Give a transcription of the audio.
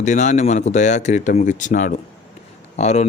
దినాన్ని మనకు దయాకిరీటం ఇచ్చినాడు. ఆరో.